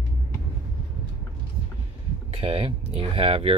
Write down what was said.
Okay, you have your